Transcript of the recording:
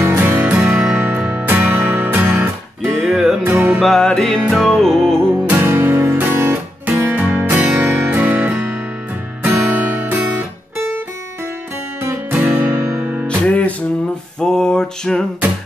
Yeah, nobody knows. Chasing the fortune.